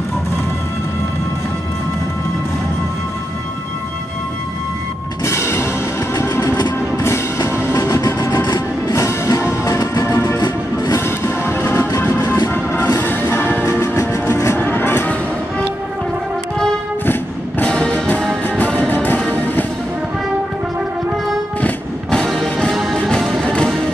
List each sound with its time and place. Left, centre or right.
5.2 s music: left
6.1 s train: left
7.0 s music: left
7.7 s train: left
9.0 s music: left
10.1 s music: left
13.7 s music: left
17.0 s music: left
17.6 s music: centre
18.9 s music: left
21.5 s music: left
22.2 s music: centre